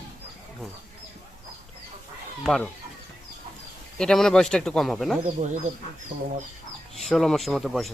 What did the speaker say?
12। এটা মানে বয়সটা একটু কম হবে না? এটা 16 মাস। 16 মাসের মতো বয়স।